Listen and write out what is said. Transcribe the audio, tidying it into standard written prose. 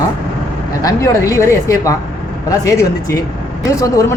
என் தம்பியோட ரிலீவர் எஸ்கேப்பான். இப்போதான் செய்தி வந்துச்சு. நியூஸ் வந்து ஒரு மணி.